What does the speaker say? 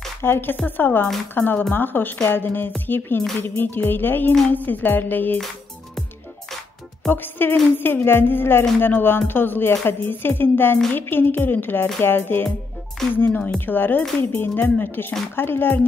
Herkese salam, kanalıma hoş geldiniz. Yepyeni bir video ile yine sizlerleyiz. Fox TV'nin sevilen dizilerinden olan Tozlu Yaka dizi setinden yepyeni görüntüler geldi. Dizinin oyuncuları birbirinden muhteşem karelerini